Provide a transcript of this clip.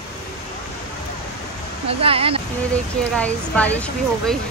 मजा आया ना। ये देखिए गाइस, बारिश भी हो गई।